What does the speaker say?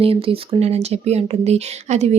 తీసుకున్నానని చెప్పి అంటుంది. అది.